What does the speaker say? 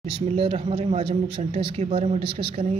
बिस्मिल्लाहिर्रहमानिर्रहीम। आज हम लोग सेंटेंस के बारे में डिस्कस करेंगे।